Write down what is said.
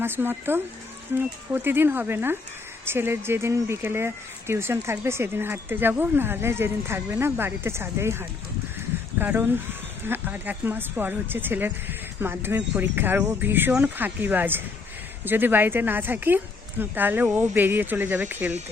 মাস মতো। প্রতিদিন হবে না, ছেলের যেদিন বিকেলে টিউশন থাকবে সেদিন হাঁটতে যাব, নাহলে যেদিন থাকবে না বাড়িতে ছাদেই হাঁটবো। কারণ আর এক মাস পর হচ্ছে ছেলের মাধ্যমিক পরীক্ষা, আর ও ভীষণ ফাঁকিবাজ। যদি বাড়িতে না থাকি তাহলে ও বেরিয়ে চলে যাবে খেলতে।